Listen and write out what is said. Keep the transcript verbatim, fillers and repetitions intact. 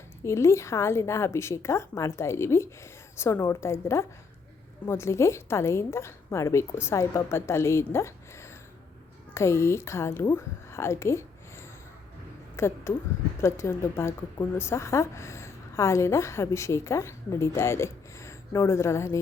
ಇಲ್ಲಿ ಹಾಲಿನ ಅಭಿಷೇಕ ಮಾಡ್ತಾಯಿದ್ದೀವಿ. ಸೊ ನೋಡ್ತಾ ಇದ್ದೀರಾ, ಮೊದಲಿಗೆ ತಲೆಯಿಂದ ಮಾಡಬೇಕು. ಸಾಯಿಬಾಬಾ ತಲೆಯಿಂದ ಕೈ, ಕಾಲು, ಹಾಗೆ ಕತ್ತು, ಪ್ರತಿಯೊಂದು ಭಾಗಕ್ಕೂ ಸಹ ಹಾಲಿನ ಅಭಿಷೇಕ ನಡೀತಾ ಇದೆ. ನೋಡಿದ್ರಲ್ಲ.